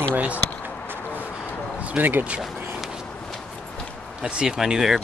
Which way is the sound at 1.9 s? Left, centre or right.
Right.